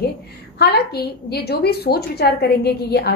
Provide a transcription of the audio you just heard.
हालांकि ये जो भी सोच विचार करेंगे कि ये